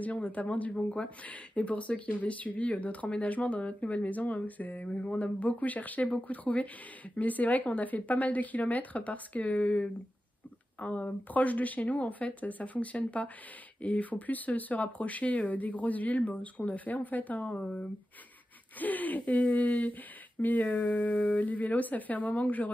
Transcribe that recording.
Notamment du Bon Coin. Et pour ceux qui ont suivi notre emménagement dans notre nouvelle maison, hein, on a beaucoup cherché, beaucoup trouvé. Mais c'est vrai qu'on a fait pas mal de kilomètres parce que proche de chez nous, en fait, ça fonctionne pas. Et il faut plus se rapprocher des grosses villes, bon, ce qu'on a fait en fait. Hein, mais les vélos, ça fait un moment que je